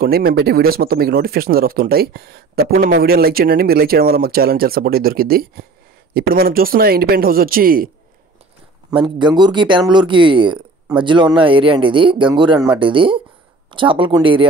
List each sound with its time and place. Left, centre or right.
0.0 s speech: right
9.2 s speech: centre